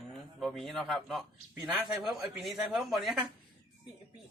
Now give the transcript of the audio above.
บ่มีเนาะครับเนาะปีหน้าใส่เพิ่มเอ้ยปีนี้ใส่เพิ่มบ่เนี่ย ปี